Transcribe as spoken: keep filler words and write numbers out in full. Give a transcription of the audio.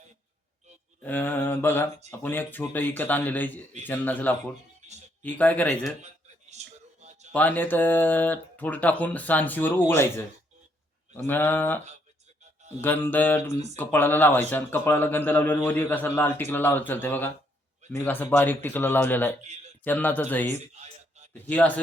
अं, बघा, आपण एक छोटं विकत आणलेलं आहे चंदनाचं लाकूड. ही काय करायचं, पाण्यात अं, थोडं टाकून सांशीवर उगळायचं. मग गंध कपाळाला लावायचा आणि कपाळाला गंध लावल्यावर वर एक असा लाल टिकला लावायला चालतंय. बघा, मी एक असं बारीक टिकला लावलेला आहे, चंदनाचाच आहे. ही असं.